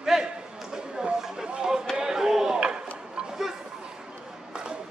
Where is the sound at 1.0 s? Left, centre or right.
Centre.